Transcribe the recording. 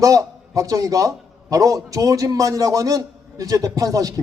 박정희가 바로 조진만이라고 하는 일제 때 판사시킵니다.